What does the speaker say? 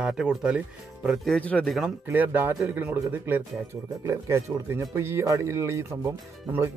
Data കൊടുത്താൽ പ്രത്യേകിച്ച് ശ്രദ്ധിക്കണം, ക്ലിയർ ഡാറ്റ ഒരിക്കലും കൊടുക്കരുത്, ക്ലിയർ ക്യാച്ച് കൊടുക്കുക. ക്ലിയർ ക്യാച്ച് കൊടുത്തു കഴിഞ്ഞപ്പോൾ ഈ അടിയിലുള്ള ഈ സംഭവം നമ്മൾ